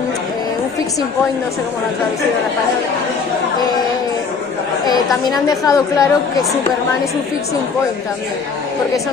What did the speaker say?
Un fixing point, no sé cómo lo han traducido en español. También han dejado claro que Superman es un fixing point también, porque eso.